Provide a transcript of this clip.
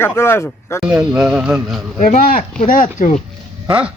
চলে আসো। এবার কোথায় যাচ্ছ? হ্যাঁ।